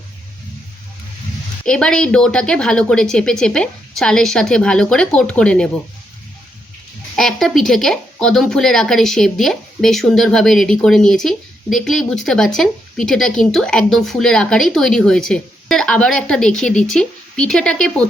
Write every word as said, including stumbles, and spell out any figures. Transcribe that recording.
এবার এই ডোটাকে ভালো করে চেপে চেপে চালের সাথে ভালো করে কোট করে নেব। একটা পিঠেকে কদম ফুলের আকারে শেপ দিয়ে বেশ সুন্দরভাবে রেডি করে নিয়েছি। দেখলেই বুঝতে পারছেন পিঠেটা কিন্তু একদম ফুলের আকারেই তৈরি হয়েছে। আবারও একটা দেখিয়ে দিচ্ছি। পিঠেটাকে।